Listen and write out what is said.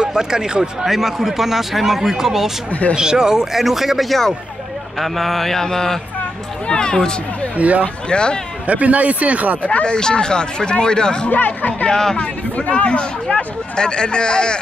Wat kan niet goed? Hij maakt goede panna's, hij maakt goede kobbels. Zo, en hoe ging het met jou? Ja, maar goed. Ja. Ja? Heb je naar je zin gehad? Heb je naar je zin gehad? Vond je het een mooie dag? Ja. En